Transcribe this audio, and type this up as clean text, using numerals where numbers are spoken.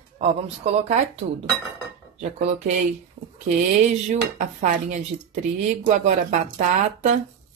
Ó, vamos colocar tudo. Já coloquei o queijo, a farinha de trigo, agora a batata.